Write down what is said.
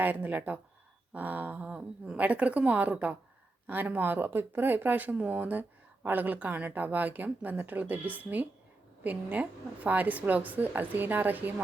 ആയിരുന്നില്ല കേട്ടോ. ഇടയ്ക്കിടയ്ക്ക് മാറും കേട്ടോ, അങ്ങനെ മാറും. അപ്പോൾ ഇപ്രാവശ്യം 3 ആളുകൾക്കാണ് കേട്ടോ ഭാഗ്യം വന്നിട്ടുള്ളത്. ബിസ്മി, പിന്നെ ഫാരിസ് വ്ളോഗ്സ്, അസീന റഹീം.